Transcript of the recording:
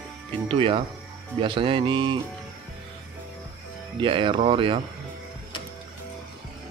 Pintu ya. Biasanya ini dia error ya.